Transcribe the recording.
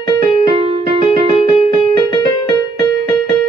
(no speech)